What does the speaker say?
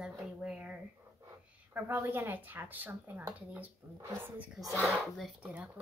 Everywhere. We're probably gonna attach something onto these blue pieces because they're lifted up.